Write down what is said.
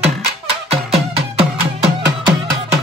(no speech)